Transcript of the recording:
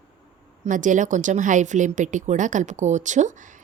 మధ్యలో కొంచెం high flame పెట్టి కూడా కలుపుకోవచ్చు.